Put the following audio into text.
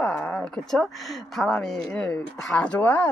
그쵸? 다남이 다 좋아.